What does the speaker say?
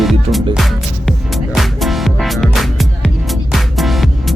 ചെയ്തിട്ടുണ്ട്.